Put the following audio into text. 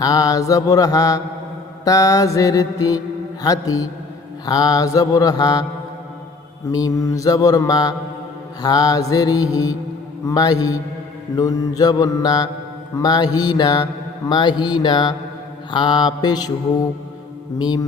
হা জবর হা, তা জের তি, হাতি, হা জবর হা, মিম জবর মা, হা জেরিহি, মাহি, নুন জবর না, মাহিনা, মাহিনা, হা পেশ হু, মিম।